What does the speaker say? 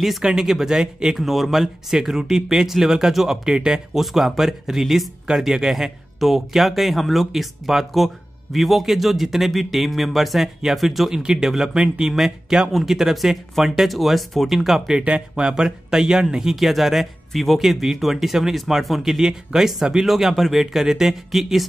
Release करने के बजाय एक normal security patch level का जो अपडेट है उसको यहाँ पर रिलीज कर दिया गया है। तो क्या कहें हम लोग इस बात को, वीवो के जो जितने भी टीम मेंबर्स हैं या फिर जो इनकी डेवलपमेंट टीम है, क्या उनकी तरफ से फनटच OS 14 का अपडेट है वो यहाँ पर तैयार नहीं किया जा रहा है वीवो के V27 smartphone के लिए। गाइस सभी लोग यहाँ पर वेट कर रहे थे कि इस